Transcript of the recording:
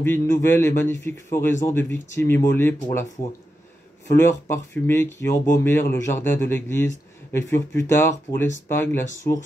On vit une nouvelle et magnifique floraison de victimes immolées pour la foi. Fleurs parfumées qui embaumèrent le jardin de l'église et furent plus tard pour l'Espagne la source.